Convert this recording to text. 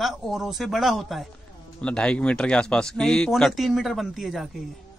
औरों से बड़ा होता है, मतलब 2.5 मीटर के आसपास की, नहीं, 2.75 मीटर बनती है जाके ये।